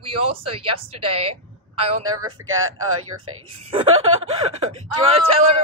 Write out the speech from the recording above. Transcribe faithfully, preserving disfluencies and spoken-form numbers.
We also, yesterday, I will never forget uh, your face. Do you want to tell everyone?